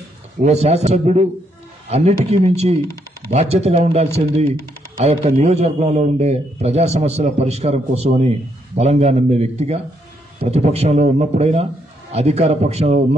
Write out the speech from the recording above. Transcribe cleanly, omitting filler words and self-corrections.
ఓ శాసనసభ్యుడు అన్నిటికీ మించి బాధ్యతగా ఉండాల్సింది ఆ యొక్క నియోజకవర్గంలో ఉండే ప్రజా సమస్యల పరిష్కారం కోసమని బలంగా నమ్మే వ్యక్తిగా ప్రతిపక్షంలో ఉన్నప్పుడైనా అధికార పక్షంలో ఉన్న.